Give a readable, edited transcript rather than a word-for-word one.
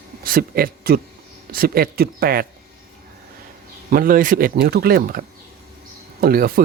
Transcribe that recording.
11.8 มันเลย 11 นิ้วทุกเล่มครับ เหลือเฟือ